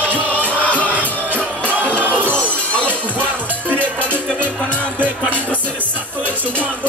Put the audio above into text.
A lo cubano, directamente del Panamá, de París para ser exacto, hecho mando.